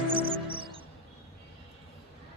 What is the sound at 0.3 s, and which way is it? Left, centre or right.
Music, centre.